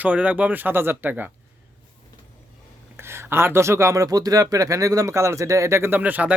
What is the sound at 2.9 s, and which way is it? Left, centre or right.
Speech, right.